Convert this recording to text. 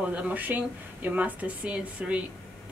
The machine, you must see three.